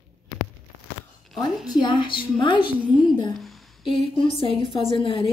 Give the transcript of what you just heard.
Olha que arte mais linda ele consegue fazer na areia.